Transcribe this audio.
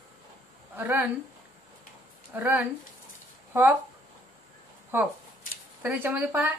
Run, run, hop, hop. तर ह्याच्यामध्ये पहा.